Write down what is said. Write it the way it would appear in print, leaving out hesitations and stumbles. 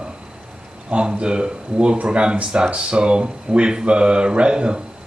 On the whole programming stack. So with Red,